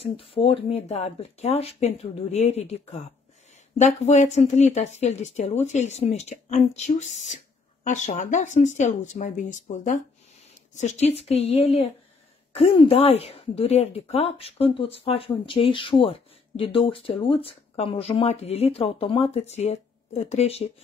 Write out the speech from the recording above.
Sunt formidabili, chiar și pentru durere de cap. Dacă voi ați întâlnit astfel de steluțe, ele se numește ancius, așa, da? Sunt steluțe, mai bine spus, da? Să știți că ele, când ai dureri de cap și când tu îți faci un ceișor de două steluți, cam o jumătate de litru, automat îți trece.